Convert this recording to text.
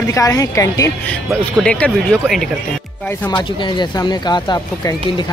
दिखा रहे हैं कैंटीन, उसको देखकर वीडियो को एंड करते हैं। गाइस हम आ चुके हैं, जैसा हमने कहा था आपको कैंटीन दिखा।